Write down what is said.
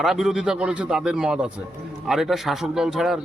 যারা বিরোধিতা করেছে তাদের মত আছে, আর এটা শাসক দল ছাড়া আর।